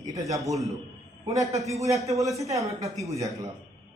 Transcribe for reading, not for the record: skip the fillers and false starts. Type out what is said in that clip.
এটা যা বললো, কোনো একটা ত্রিভুজ আঁকতে বলেছে, তাই আমরা একটা ত্রিভুজ আঁকলাম।